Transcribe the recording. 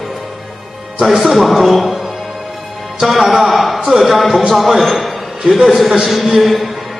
在社团中，加拿大浙江同乡会绝对是个新兵。